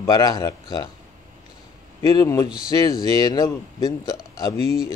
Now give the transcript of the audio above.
बराह रखा। फिर मुझसे ज़ैनब बिन्त अबी।